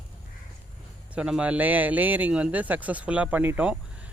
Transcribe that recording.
So நம்ம layering வந்து சக்ஸஸ்ஃபுல்லாக பண்ணிட்டோம்.